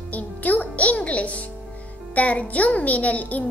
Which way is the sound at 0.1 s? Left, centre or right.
Left.